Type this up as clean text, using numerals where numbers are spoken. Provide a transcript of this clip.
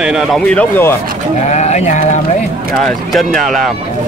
Này là đóng inox rồi à? À, ở nhà làm đấy. À, chân nhà làm.